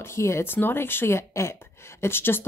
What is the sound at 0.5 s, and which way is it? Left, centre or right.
Speech, left.